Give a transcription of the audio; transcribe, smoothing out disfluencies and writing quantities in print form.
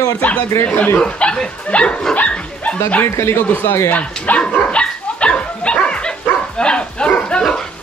Versus the great Khali. The great Khali को गुस्सा आ गया।